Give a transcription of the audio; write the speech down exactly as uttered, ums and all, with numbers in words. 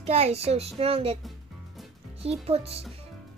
Guy is so strong that he puts.